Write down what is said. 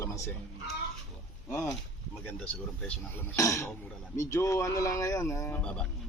Kalamansi. Ah, Maganda siguro ang presyo ng kalamansi. O mura lang. Medyo ano lang ngayon, Mababa.